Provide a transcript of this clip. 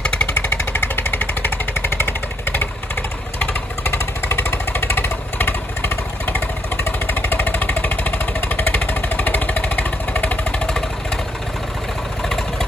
(no speech)